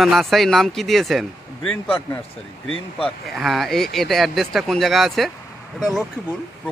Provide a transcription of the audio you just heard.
নার্সারির নাম কি দিয়েছেন? Green park nursery. Green park. হ্যাঁ, এটা অ্যাড্রেসটা কোন জায়গা আছে? এটা লক্ষ্মীপুর।